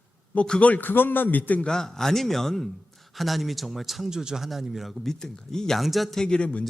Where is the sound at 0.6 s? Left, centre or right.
Left.